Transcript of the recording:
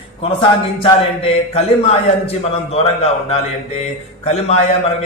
కొనసాగించాలి అంటే కలిమాయ నుంచి మనం దూరంగా ఉండాలి అంటే కలిమాయ మన